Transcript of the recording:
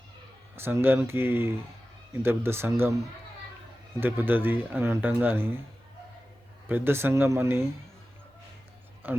సంఘానికి ఇంత పెద్ద సంఘం, ఇంత పెద్దది అని అంటాం కానీ పెద్ద సంఘం అని.